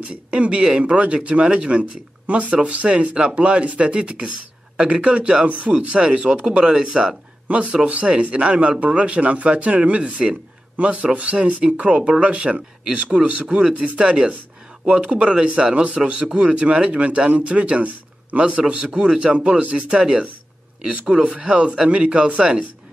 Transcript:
MBA in Project Management, Master of Science in Applied Statistics. Agriculture and Food Science oo aad ku baranaysaan Master of Science in Animal Production and Veterinary Medicine, Master of Science in Crop Production. School of Security Studies oo aad ku baranaysaan Master of Security Management and Intelligence, Master of Security and Policy Studies. School of Health and Medical Science.